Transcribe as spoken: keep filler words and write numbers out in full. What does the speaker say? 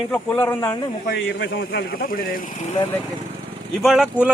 ఇంట్లో కూలర్ ఉందా అండి ముప్పై ఇరవై సంవత్సరాల క్రితం? కూలర్ లెక్క. ఇవాళ కూలర్.